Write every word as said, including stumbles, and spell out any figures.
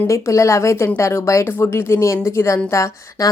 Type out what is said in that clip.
పిల్లలు అవే తింటారు. బయట ఫుడ్లు తిని ఎందుకు ఇదంతా? నాకు.